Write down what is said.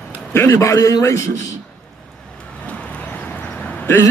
Everybody ain't racist. And